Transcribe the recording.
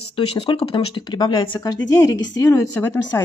точно сколько, потому что их прибавляется каждый день, регистрируются в этом сайте.